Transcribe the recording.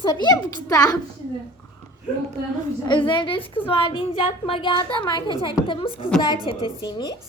Sarı ya bu kitap. Yok, dayanamayacağım. Üzerinde üç kız var deyince aklıma geldi ama arkadaşlar, kitabımız Kızlar Çetesi'ymiş.